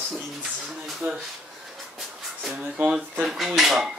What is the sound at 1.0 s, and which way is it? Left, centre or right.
Speech, right.